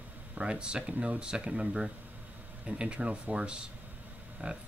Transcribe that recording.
Right, second node, second member, and internal force at